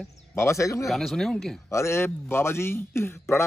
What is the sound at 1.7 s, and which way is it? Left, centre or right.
Speech, left.